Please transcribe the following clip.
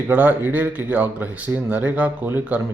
ಈಡೇರಿಕೆಗೆ ಆಗ್ರಹಿಸಿ ನರೇಗಾ ಕೂಲಿ ಕಾರ್ಮಿಕ.